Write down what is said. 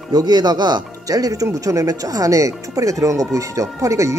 여기에다가 젤리를 좀 묻혀놓으면 저 안에 초파리가 들어간 거 보이시죠? 초파리가.